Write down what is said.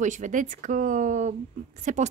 Voi și vedeți că se